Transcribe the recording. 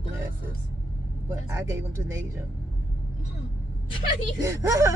Glasses, but I gave them to Nasia.